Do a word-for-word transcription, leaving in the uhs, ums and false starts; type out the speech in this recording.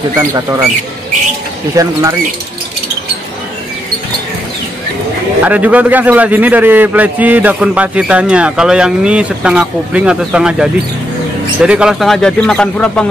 Pacitan gacoran. Isian kenari. Ada juga untuk yang sebelah sini dari pleci dakun pacitannya. Kalau yang ini setengah kupling atau setengah jadi. Jadi kalau setengah jadi makan pur apa?